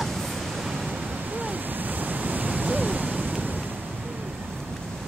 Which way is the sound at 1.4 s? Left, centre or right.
Right.